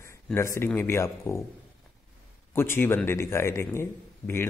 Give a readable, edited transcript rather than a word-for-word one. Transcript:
Nursery में भी आपको कुछ ही बंदे दिखाई देंगे, भीड़।